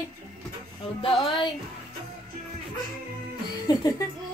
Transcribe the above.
Alda oy.